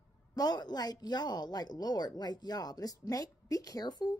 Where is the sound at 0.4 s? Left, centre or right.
Left.